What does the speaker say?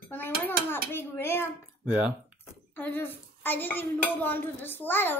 When I went on that big ramp, Yeah. I didn't even hold on to the sled.